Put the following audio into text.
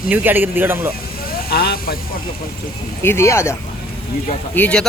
New category దిగడంలో. పచ్చిపట్ల first వచ్చింది. ఇది అదా? ఈ జత. ఈ జత.